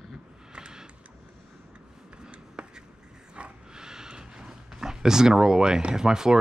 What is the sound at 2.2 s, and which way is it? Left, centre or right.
Writing, right.